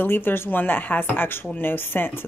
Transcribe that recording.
Believe there's one that has actual no scent. So